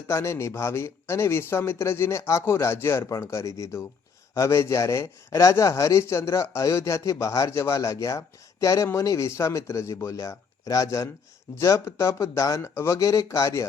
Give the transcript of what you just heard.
નિભાવી અને વિશ્વામિત્રજીને આખું રાજ્ય અર્પણ કરી દીધું. હવે જ્યારે રાજા હરિશ્ચંદ્ર અયોધ્યાથી બહાર જવા લાગ્યા ત્યારે મુનિ વિશ્વામિત્રજી બોલ્યા, રાજન, જપ, તપ, દાન વગેરે કાર્ય.